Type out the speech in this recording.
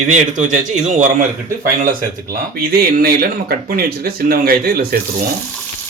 இதே எடுத்து வச்சாச்சு. இதுவும் உரமாக இருக்கட்டு, ஃபைனலாக சேர்த்துக்கலாம். இதே எண்ணெயில் நம்ம கட் பண்ணி வச்சிருக்க சின்ன வெங்காயத்தை இதில் சேர்த்துருவோம்.